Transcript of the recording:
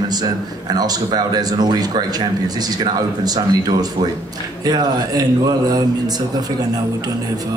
And Oscar Valdez and all these great champions. This is going to open so many doors for you. Yeah, and well, in South Africa now we don't have.